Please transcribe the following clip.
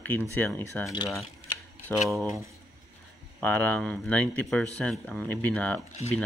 15 ang isa, di ba? So, parang 90% ang.